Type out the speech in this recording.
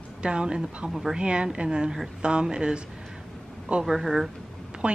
down in the palm of her hand, and then her thumb is over her